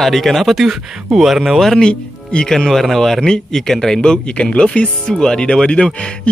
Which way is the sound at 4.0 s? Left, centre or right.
Left.